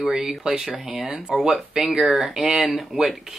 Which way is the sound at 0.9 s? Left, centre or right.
Centre.